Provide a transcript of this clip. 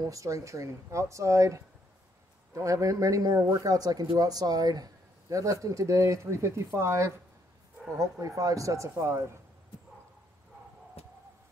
Strength training outside. Don't have many more workouts I can do outside. Deadlifting today, 355 for hopefully 5 sets of 5.